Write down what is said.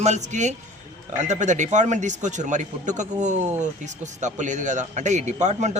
యానిమల్స్కి అంత పెద్ద డిపార్ట్మెంట్ తీసుకొచ్చారు, మరి పుట్టుకకు తీసుకొస్తే తప్పు లేదు కదా. అంటే ఈ డిపార్ట్మెంట్.